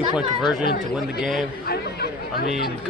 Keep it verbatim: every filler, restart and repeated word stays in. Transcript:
Two-point conversion to win the game. I mean,